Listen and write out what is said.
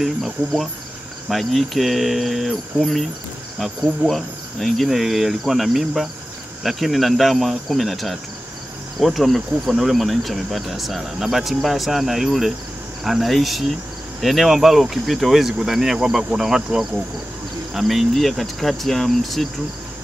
Makubwa, majike 10 makubwa, na ingine yalikuwa na mimba, lakini na ndama 13. Wote wamekufa na yule mwananchi amepata hasara. Na bahati mbaya sana yule anaishi eneo ambalo ukipita huwezi kudhania kwamba kuna watu wako huko. Ameingia katikati ya msitu.